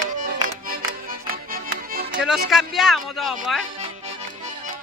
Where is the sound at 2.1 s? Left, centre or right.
Centre.